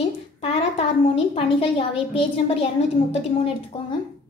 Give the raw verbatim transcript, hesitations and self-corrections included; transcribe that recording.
பாராதார்மோனின் பணிகள் யாவை? Page number இரநூத்தி முப்பத்தி மூணு எடுத்துக்கோங்க.